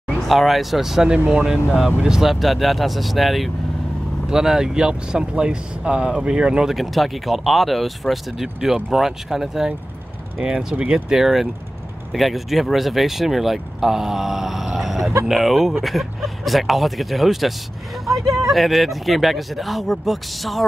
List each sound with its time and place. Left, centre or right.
0.3 s speech: centre
1.1 s speech: centre
6.7 s speech: centre